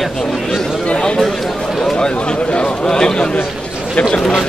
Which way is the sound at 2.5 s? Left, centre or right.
Centre.